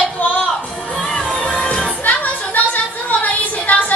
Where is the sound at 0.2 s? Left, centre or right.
Left.